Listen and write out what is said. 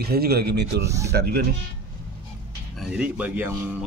Saya juga lagi beli gitar juga nih. Nah, jadi bagi yang mau